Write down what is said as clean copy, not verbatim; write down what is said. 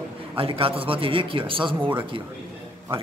Aí ele cata as baterias aqui, ó, essas mouras aqui, ó.